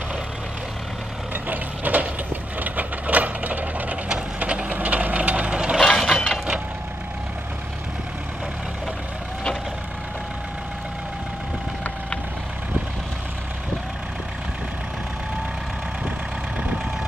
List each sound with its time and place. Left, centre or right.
1.3 s vehicle: right
2.6 s sewing machine: right
4.4 s vehicle: right
5.8 s mechanisms: centre